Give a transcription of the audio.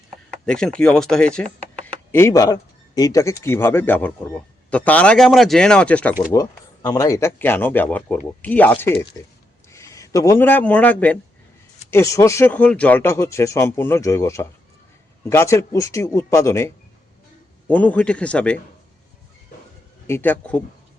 দেখছেন কি অবস্থা হয়েছে। এইবার এইটাকে কিভাবে ব্যবহার করব, তো তার আগে আমরা জেনে নেওয়ার চেষ্টা করব আমরা এটা কেন ব্যবহার করব, কি আছে এতে। তো বন্ধুরা মনে রাখবেন, এই সর্ষে খোল জলটা হচ্ছে সম্পূর্ণ জৈব সার। গাছের পুষ্টি উৎপাদনে অনুঘটক হিসাবে এটা খুব